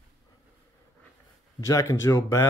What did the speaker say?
Jack and Jill